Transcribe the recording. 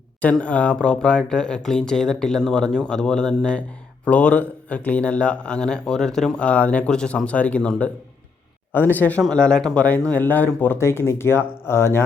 Kitchen പ്രോപ്പറായിട്ട് clean ചെയ്തിട്ടില്ലെന്ന് പറഞ്ഞു. അതുപോലെ തന്നെ ഫ്ലോറ് ക്ലീനല്ല. അങ്ങനെ ഓരോരുത്തരും അതിനെക്കുറിച്ച് സംസാരിക്കുന്നുണ്ട്. അതിനുശേഷം ലാലേട്ടൻ പറയുന്നു, എല്ലാവരും പുറത്തേക്ക് നിൽക്കുക, ഞാൻ.